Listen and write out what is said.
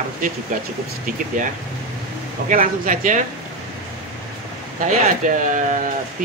Arusnya juga cukup sedikit ya. Oke, langsung saja. Saya ada.